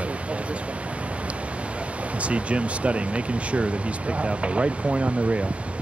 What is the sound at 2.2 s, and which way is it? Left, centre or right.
Speech, right.